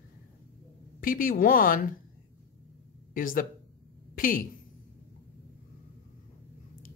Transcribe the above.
PP1 is the P.